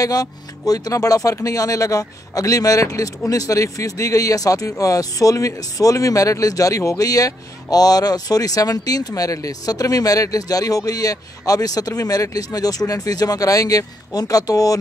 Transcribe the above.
जाएगा, कोई इतना बड़ा फ़र्क नहीं आने लगा। अगली मेरिट लिस्ट 19 तारीख फ़ीस दी गई है, 7वीं 16वीं मेरिट लिस्ट जारी हो गई है और sorry 17th merit list, 17वीं merit list जारी हो गई है। अब इस 17वीं मेरिट लिस्ट में जो स्टूडेंट फ़ीस जमा कराएंगे उनका तो।